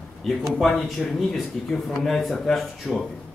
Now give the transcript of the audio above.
Є компанії чернігівські, які оформляються теж в ЧОПі.